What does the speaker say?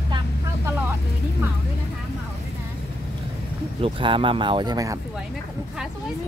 จำเข้าตลอดเลยนี่เหมาด้วยนะคะเหมาด้วยนะ ลูกค้ามาเหมาใช่ไหมครับ สวยไหมลูกค้าสวย